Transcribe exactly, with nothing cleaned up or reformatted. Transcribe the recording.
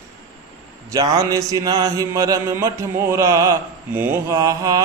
जान सिनाहि मरम मठ मोरा, मोह।